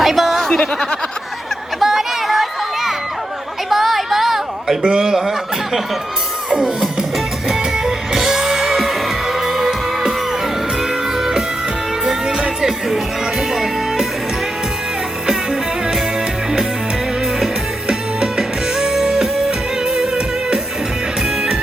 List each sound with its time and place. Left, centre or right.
0.0 s a sound: centre
1.8 s a sound: centre
3.7 s music: centre
4.9 s speech: centre
6.5 s music: centre
11.2 s music: centre
17.8 s music: centre